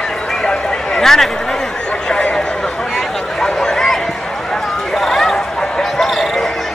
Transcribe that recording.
ना ना कितने।